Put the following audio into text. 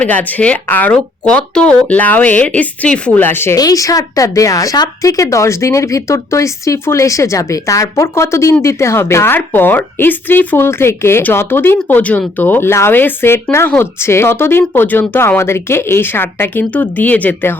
গাছে আরো কত লাউয়ের স্ত্রী ফুল আসে। এই সারটা দেওয়ার 7 থেকে 10 দিনের ভিতর তো স্ত্রী ফুল এসে যাবে। তারপর কতদিন দিতে হবে? তারপর স্ত্রী ফুল থেকে যতদিন পর্যন্ত লাউয়ে সেট না হচ্ছে ততদিন পর্যন্ত আমাদেরকে এই সারটা কিন্তু দিয়ে যেতে হবে।